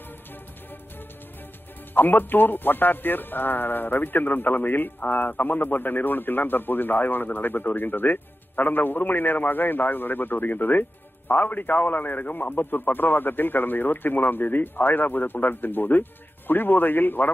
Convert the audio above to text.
அம்பத்தூர் வட்டாட்சியர் ரவிச்சந்திரன் தலைமையில் சம்பந்தப்பட்ட நிறுவனத்தில் தான் தற்போது இந்த ஆய்வானது நடைபெற்று வருகின்றது. கடந்த ஒரு மணி நேரமாக இந்த ஆய்வு நடைபெற்று வருகின்றது. ஆவடி காவல் ஆணையரகம் அம்பத்தூர் பட்டரவாக்கத்தில் கடந்த 23ஆம் தேதி ஆயுத பூஜை கொண்டாட்டத்தின் போது குடிபோதையில் வட